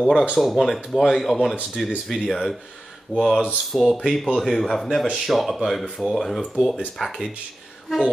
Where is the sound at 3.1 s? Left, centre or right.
Left.